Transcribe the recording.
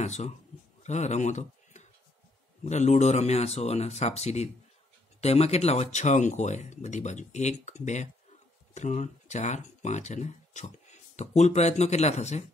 હશો, રમો તો, બરાબર, લૂડો રમ્યા હશો અને સાપસીડી, તો એમાં કેટલા હોય? 6 અંકો હોય બધી બાજુ, 1, 2, 3, 4, 5 અને 6. તો કુલ પ્રયત્નો કેટલા થશે?